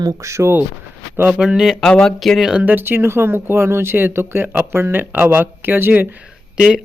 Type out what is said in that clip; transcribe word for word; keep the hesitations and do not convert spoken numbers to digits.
મૂકશો? તો આપણને આ વાક્યની અંદર ચિહ્ન મૂકવાનું છે. તો કે આપણને આ વાક્ય છે તે.